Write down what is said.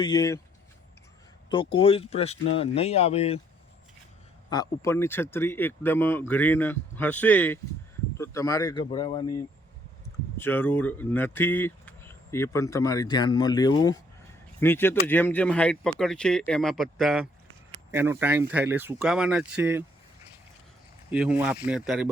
જોઈએ તો કોઈ જ પ્રશ્ન નહીં આવે. આ ઉપરની છત્રી એકદમ ગ્રીન હશે તો તમારે ગભરાવાની જરૂર નથી, એ પણ તમારે ધ્યાનમાં લેવું. નીચે તો જેમ જેમ હાઈટ પકડશે એમાં પત્તા એનો ટાઈમ થાય એટલે સુકાવાના જ છે. એ હું આપને અત્યારે.